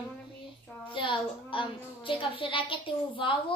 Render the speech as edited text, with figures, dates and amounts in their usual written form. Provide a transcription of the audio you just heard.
So, Jacob, should I get the revolver?